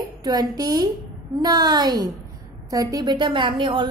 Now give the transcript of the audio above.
29, 30 बेटा मैम ने।